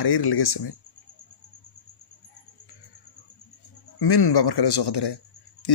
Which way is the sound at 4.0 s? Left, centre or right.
Left.